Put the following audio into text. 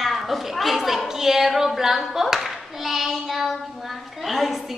Ok, ¿qué dice? Quiero blanco. Quiero blanco. Ay, sí.